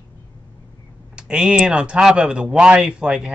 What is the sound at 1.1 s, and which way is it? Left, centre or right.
Speech, centre.